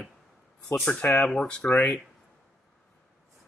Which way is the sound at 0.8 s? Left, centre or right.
Left.